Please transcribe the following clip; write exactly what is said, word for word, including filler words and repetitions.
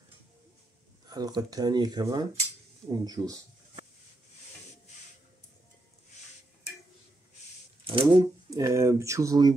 الحلقة الثانية كمان ونشوف. على العموم آه، بتشوفوا.